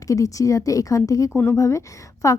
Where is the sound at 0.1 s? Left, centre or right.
Left.